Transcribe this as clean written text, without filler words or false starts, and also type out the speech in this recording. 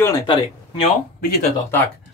Tady, jo, vidíte to, tak.